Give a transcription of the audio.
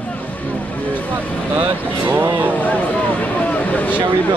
Ща уебет.